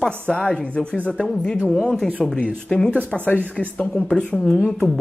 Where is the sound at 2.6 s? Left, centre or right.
Centre.